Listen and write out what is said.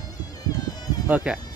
Okay.